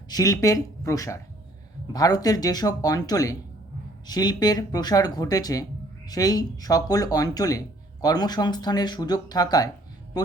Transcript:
শিল্পের প্রসার। ভারতের যেসব অঞ্চলে শিল্পের প্রসার ঘটেছে, সেই সকল অঞ্চলে কর্মসংস্থানের সুযোগ থাকায়।